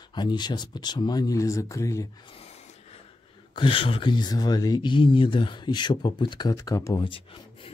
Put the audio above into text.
Они сейчас подшаманили, закрыли. Крышу организовали. И не до еще попытка откапывать.